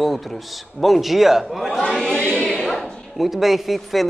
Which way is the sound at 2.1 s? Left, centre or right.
Centre.